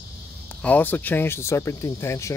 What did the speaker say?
I also changed the serpentine tensioner.